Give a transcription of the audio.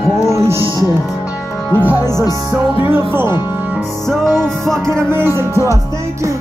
Holy shit. You guys are so beautiful. So fucking amazing to us. Thank you.